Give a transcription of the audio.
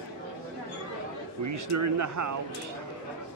Wiesner in the house.